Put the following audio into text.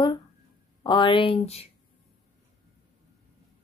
Orange.